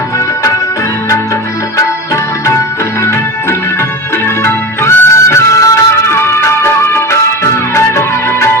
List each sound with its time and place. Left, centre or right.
4.4 s music: left
6.1 s music: left